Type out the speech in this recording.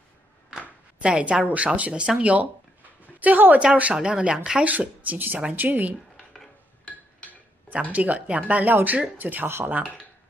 再加入少许的香油，最后加入少量的凉开水进去搅拌均匀，咱们这个凉拌料汁就调好了。